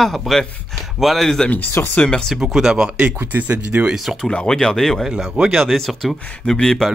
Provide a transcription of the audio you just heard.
Bref, voilà les amis. Sur ce, merci beaucoup d'avoir écouté cette vidéo et surtout la regarder. Ouais, la regarder surtout. N'oubliez pas.